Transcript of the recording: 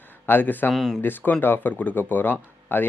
அதுக்கு some discount offer கொடுக்க போகிறோம். அது.